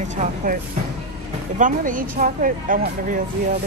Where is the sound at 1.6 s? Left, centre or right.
Right.